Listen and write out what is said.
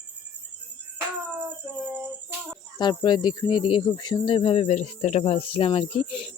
তারপরে দেখুন এদিকে খুব সুন্দরভাবে বেরেস্তাটা ভাজছিলাম আর কি।